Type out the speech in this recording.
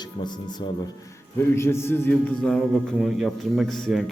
Çıkmasını sağlar. Ve ücretsiz yıldızname bakımı yaptırmak isteyen